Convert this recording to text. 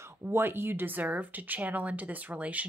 what you deserve to channel into this relationship.